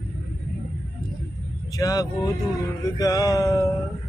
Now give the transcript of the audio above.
Jago Durga.